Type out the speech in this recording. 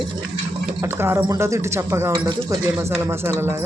అటు కారం ఉండదు, ఇటు చప్పగా ఉండదు, కొద్దిగా మసాలా మసాలా లాగా.